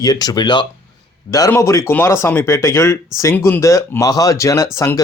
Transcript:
ஏற்று விழா. தருமபுரி குமாரசாமிப்பேட்டையில் செங்குந்த மகாஜன சங்க